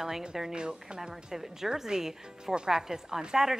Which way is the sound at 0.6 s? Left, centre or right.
Right.